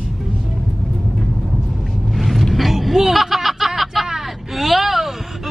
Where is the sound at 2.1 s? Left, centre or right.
Centre.